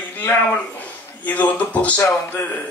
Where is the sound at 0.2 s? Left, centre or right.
Left.